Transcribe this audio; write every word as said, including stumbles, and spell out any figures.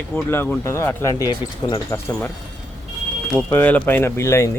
Would లాగా ఉంటుందో అట్లాంటివి వేయించుకున్నాడు కస్టమర్. ముప్పై వేల పైన బిల్ అయింది.